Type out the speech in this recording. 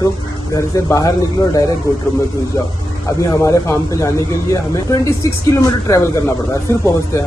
घर से बाहर निकलो, डायरेक्ट गोट रूम में घुस जाओ। अभी हमारे फार्म पे जाने के लिए हमें 26 किलोमीटर ट्रैवल करना पड़ता है, फिर पहुंचते हैं।